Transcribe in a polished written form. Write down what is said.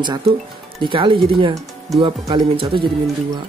1 dikali jadinya 2 kali min 1 jadi min 2.